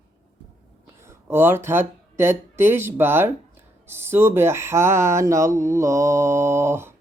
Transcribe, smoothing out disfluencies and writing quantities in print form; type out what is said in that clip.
অর্থাৎ 33 বার সুবহানাল্লাহ।